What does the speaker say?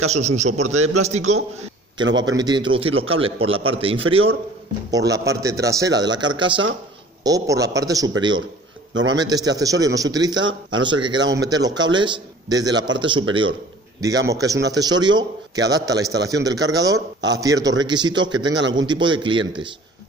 Caso es un soporte de plástico que nos va a permitir introducir los cables por la parte inferior, por la parte trasera de la carcasa o por la parte superior. Normalmente este accesorio no se utiliza a no ser que queramos meter los cables desde la parte superior. Digamos que es un accesorio que adapta la instalación del cargador a ciertos requisitos que tengan algún tipo de clientes.